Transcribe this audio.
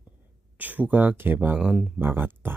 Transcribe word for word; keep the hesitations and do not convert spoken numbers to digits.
추가 개방은 막았다.